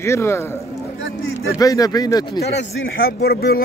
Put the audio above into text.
غير بين بيناتني. ترى الزين حاب ربي.